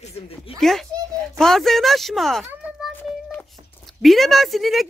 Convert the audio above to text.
Gel. Fazla yanaşma. Ama ben binmek Binemezsin inek.